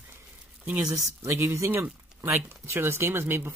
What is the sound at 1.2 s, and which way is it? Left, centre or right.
Speech, right.